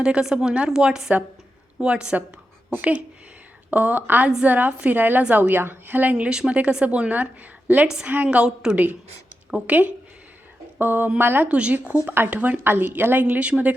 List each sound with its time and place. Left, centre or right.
0.0 s a woman's voice: centre
6.2 s a woman's voice: centre
10.8 s speech: right
11.4 s a woman's voice: centre
12.0 s a woman's voice: right